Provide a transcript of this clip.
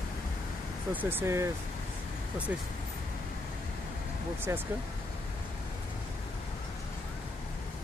Să se vopsească.